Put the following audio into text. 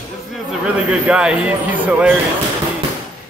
This dude's a really good guy. He's hilarious. He